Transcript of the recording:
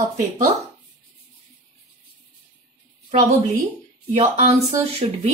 A paper, probably your answer should be.